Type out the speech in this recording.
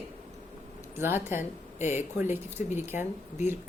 Zaten kolektifte biriken bir